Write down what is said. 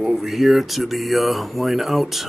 Over here to the line out.